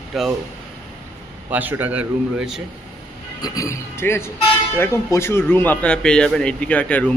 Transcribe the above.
এটাও 500 টাকার রুম রয়েছে, ঠিক আছে। এরকম প্রচুর রুম আপনারা পেয়ে যাবেন। এইদিকেও একটা রুম।